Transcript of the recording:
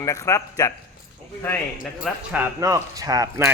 นะครับจัด ให้นะครับฉาบนอกฉาบใน